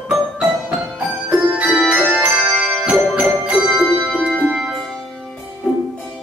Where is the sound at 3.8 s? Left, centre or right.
Centre.